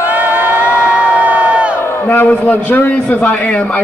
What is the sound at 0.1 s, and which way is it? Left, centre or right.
Crowd, right.